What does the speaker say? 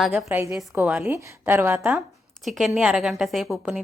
బాగా ఫ్రై చేసుకోవాలి. తర్వాత చికెన్ని అరగంట సేపు ఉప్పు.